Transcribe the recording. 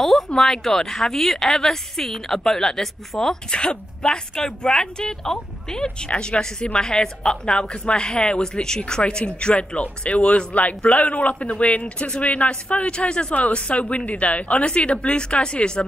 Oh my god, have you ever seen a boat like this before? Tabasco branded? Oh, bitch. As you guys can see, my hair's up now because my hair was literally creating dreadlocks. It was like blown all up in the wind. Took some really nice photos as well. It was so windy though. Honestly, the blue skies here is the